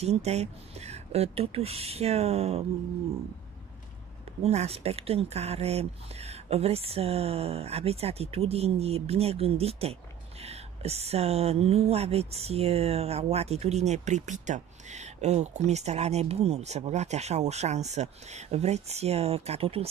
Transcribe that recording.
Totuși un aspect în care vreți să aveți atitudini bine gândite, să nu aveți o atitudine pripită, cum este la nebunul, să vă luați așa o șansă. Vreți ca totul